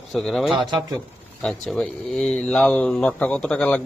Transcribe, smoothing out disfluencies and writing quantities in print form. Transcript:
চোখে না ভাই? হ্যাঁ, ছাপ চোখ। আচ্ছা ভাই, এই লাল নটটা কত টাকা লাগবে?